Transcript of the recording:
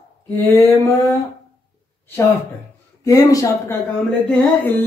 केम shaft, केम shaft का काम लेते हैं।